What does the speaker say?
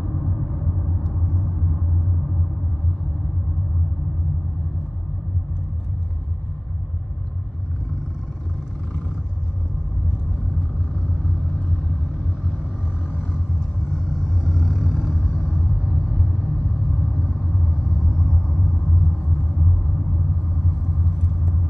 (no speech)